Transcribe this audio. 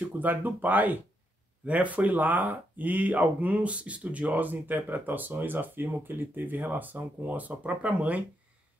Dificuldade do pai, né, foi lá e alguns estudiosos e interpretações afirmam que ele teve relação com a sua própria mãe.